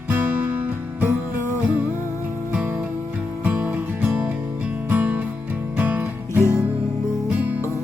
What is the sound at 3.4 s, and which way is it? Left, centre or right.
Music, right.